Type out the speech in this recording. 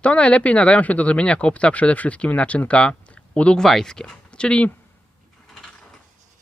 To najlepiej nadają się do zrobienia kopca przede wszystkim naczynka urugwajskie, czyli